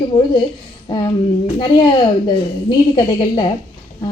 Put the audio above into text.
பொழுது நிறைய இந்த நீதி கதைகளில்.